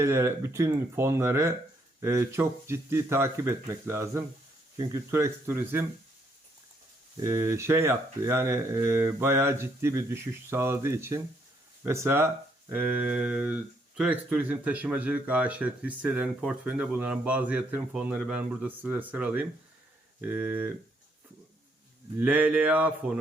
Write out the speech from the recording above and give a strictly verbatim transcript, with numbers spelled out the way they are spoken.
Bütün fonları e, çok ciddi takip etmek lazım. Çünkü Tureks Turizm e, şey yaptı. Yani e, bayağı ciddi bir düşüş sağladığı için mesela e, Tureks Turizm Taşımacılık A Ş hisselerin portföyünde bulunan bazı yatırım fonları ben burada size sıralayayım. E, L L A fonu.